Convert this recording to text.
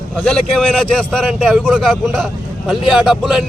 ప్రజలకేమైనా చేస్తారంటే అవి కూడా కాకుండా మళ్ళీ ఆ డబ్బులన్నీ.